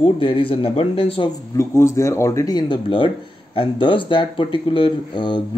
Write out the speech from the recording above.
There is an abundance of glucose there already in the blood, and thus that particular